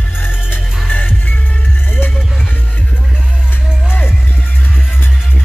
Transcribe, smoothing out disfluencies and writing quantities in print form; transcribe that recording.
(no speech)